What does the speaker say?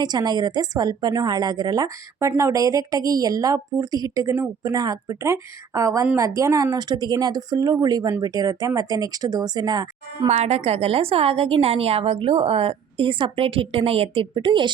ಚೆನ್ನಾಗಿರುತ್ತೆ, ಸ್ವಲ್ಪನೂ ಹಾಳಾಗಿರಲ್ಲ. ಬಟ್ ನಾವು ಡೈರೆಕ್ಟಾಗಿ ಎಲ್ಲ ಪೂರ್ತಿ ಹಿಟ್ಟಿಗೂ ಉಪ್ಪನ್ನ ಹಾಕಿಬಿಟ್ರೆ ಒಂದು ಮಧ್ಯಾಹ್ನ ಅನ್ನೋಷ್ಟೊತ್ತಿಗೆ ಅದು ಫುಲ್ಲು ಹುಳಿ ಬಂದುಬಿಟ್ಟಿರುತ್ತೆ, ಮತ್ತು ನೆಕ್ಸ್ಟ್ ದೋಸೆನ ಮಾಡೋಕ್ಕಾಗಲ್ಲ. ಸೊ ಹಾಗಾಗಿ ನಾನು ಯಾವಾಗಲೂ ಈ ಸಪ್ರೇಟ್ ಹಿಟ್ಟನ್ನು ಎತ್ತಿಟ್ಬಿಟ್ಟು ಎಷ್ಟು.